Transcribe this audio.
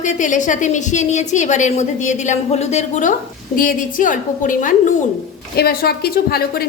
তেলের সাথে মিশিয়ে নিয়েছি। এবার এর মধ্যে দিয়ে দিলাম হলুদের গুঁড়ো, দিয়ে দিচ্ছি অল্প পরিমাণ নুন। এবার সব কিছু ভালো করে